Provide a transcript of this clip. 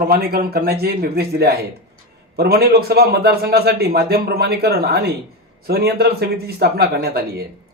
प्रमाणीकरण करण्याचे निर्देश दिले आहेत. परभणी लोकसभा मतदारसंघासाठी माध्यम प्रमाणीकरण आणि संनियंत्रण समितीची स्थापना करण्यात आली आहे.